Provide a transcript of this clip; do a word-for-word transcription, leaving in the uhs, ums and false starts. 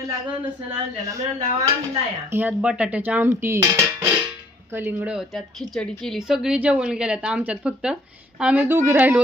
ह्यात बटाट्याची आमटी, कलिंगड, त्यात खिचडी केली. सगळी जेवण गेल्यात, आमच्यात फक्त आम्ही दोघी राहिलो.